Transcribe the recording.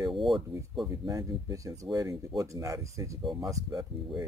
Ward with COVID-19 patients wearing the ordinary surgical mask that we wear.